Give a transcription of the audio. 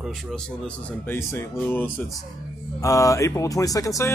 Coast Wrestling. This is in Bay St. Louis. It's April 22nd, Sam?